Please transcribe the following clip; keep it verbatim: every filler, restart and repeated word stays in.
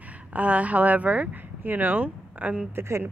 Uh, however, you know, I'm the kind of